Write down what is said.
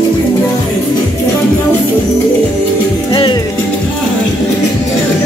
Hey.